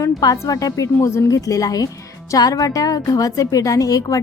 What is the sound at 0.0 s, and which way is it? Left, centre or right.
A woman's voice, left.